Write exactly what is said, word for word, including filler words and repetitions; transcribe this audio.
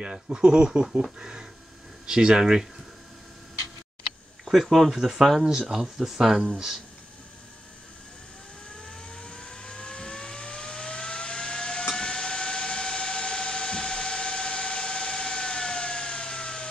Yeah. She's angry. Quick one for the fans of the fans.